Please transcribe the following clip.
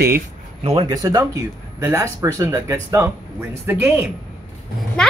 Safe, no one gets to dunk you. The last person that gets dunked wins the game.